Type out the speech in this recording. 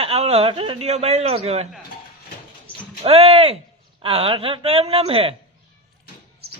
આવડો હઠડિયો બાયલો કહેવાય. એ આ હઠ તો એમ નામ હે.